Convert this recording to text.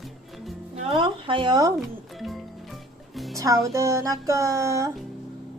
然后还有炒的那个。